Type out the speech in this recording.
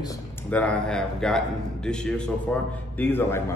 That I have gotten this year so far. These are like my